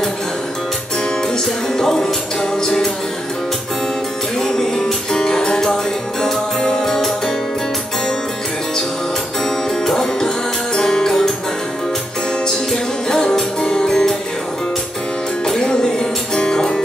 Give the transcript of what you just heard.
이제는 봄이 오지 않아. 이미 가버린 것 그토록 바랐건만 지금은 여름이 아니에요. 빌린.